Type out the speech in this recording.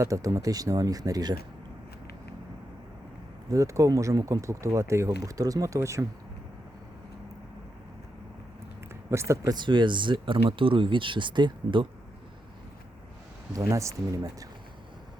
Автоматично вам їх наріже. Додатково можемо комплектувати його бухторозмотувачем. Верстат працює з арматурою від 6 до 12 мм.